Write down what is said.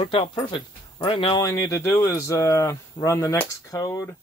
Worked out perfect. All right, now all I need to do is run the next code.